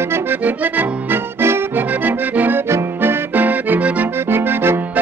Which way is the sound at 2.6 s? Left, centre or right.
Right.